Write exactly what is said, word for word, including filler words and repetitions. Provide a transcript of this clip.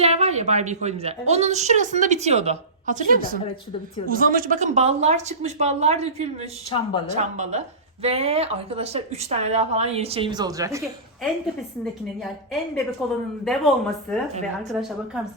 Yer var ya, Barbie'yi koyduğumuz yer. Evet. Onun şurasında bitiyordu. Hatırlıyor musun? Şurada, Evet, şurada bitiyordu. Uzamış bakın, ballar çıkmış, ballar dökülmüş. Çam balı. Çam balı. Ve arkadaşlar üç tane daha falan yeni şeyimiz olacak. Peki en tepesindekinin, yani en bebek olanının dev olması ve Evet. arkadaşlar bakar mısınız?